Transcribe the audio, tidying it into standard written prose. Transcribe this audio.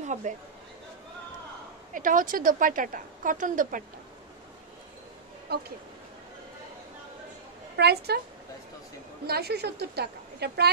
হবে। এটা হচ্ছে দোপাট্টাটা, কটন দোপাট্টা। ওকে, প্রাইসটা 970 টাকা। এটা প্রাইস।